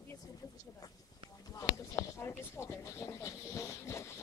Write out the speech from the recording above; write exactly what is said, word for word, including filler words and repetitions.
Ale to jest hotel, bo to.